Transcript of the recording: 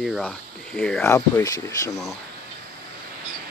Rocky. Here, I'll push it some more.